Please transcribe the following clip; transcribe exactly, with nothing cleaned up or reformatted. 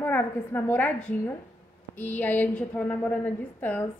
Namorava com esse namoradinho. E aí a gente já tava namorando à distância.